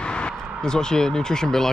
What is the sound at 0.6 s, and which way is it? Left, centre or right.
Speech, left.